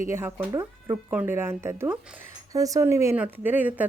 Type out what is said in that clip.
ಹಾಕ್ಕೊಂಡು ರುಬ್ಕೊಂಡಿರೋ ಅಂಥದ್ದು. ಸೊ ನೀವೇನು ನೋಡ್ತಿದ್ದೀರಾ, ಇದು.